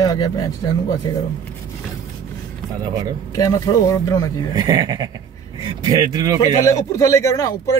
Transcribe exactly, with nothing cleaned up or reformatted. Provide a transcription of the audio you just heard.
आ गया भैन, जानू पासे करो। आधा फड़। कैमरा थोड़ा और उधर होना चाहिए। फिर इधर रोके। थोड़ा थल्ले, ऊपर थल्ले करो ना, ऊपर।